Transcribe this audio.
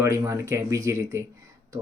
દિવાળીમાં અને ક્યાંય બીજી રીતે. તો.